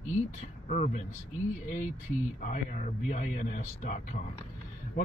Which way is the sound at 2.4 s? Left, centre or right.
Left.